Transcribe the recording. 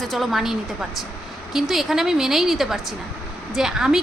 চলো মানিয়ে নিতে পারছি, কিন্তু এখানে আমি মেনেই নিতে পারছি না যে আমি।